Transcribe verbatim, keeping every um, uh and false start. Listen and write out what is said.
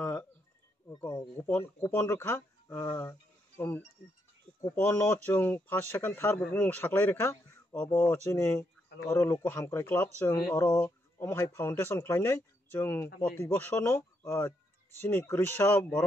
Coupon coupon rwkha, coupon no chwng first, second, third bo bumung saklai rwkha. Obo chini oro Luku Hamkrai Club chwng oro omohai foundation khlainai chwng proti bosor no chini kwrwisa borok.